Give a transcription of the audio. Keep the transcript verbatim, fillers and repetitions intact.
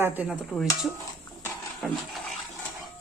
അതിനകത്തോട്ട് ഒഴിച്ചു. കണ്ടോ?